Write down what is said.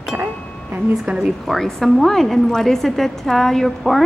Okay, and he's going to be pouring some wine. And what is it that you're pouring?